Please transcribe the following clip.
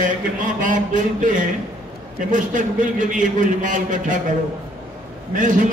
है कि माँ बाप बोलते हैं कि मुस्तकबिल के लिए कुछ माल इकट्ठा करो। मैं।